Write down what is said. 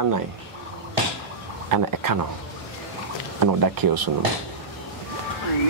Nnan ɛna ɛka ne ho ɛna ɔda kiosk no mu.